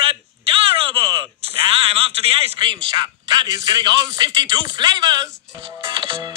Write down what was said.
Adorable! Now I'm off to the ice cream shop. Daddy's getting all 52 flavors.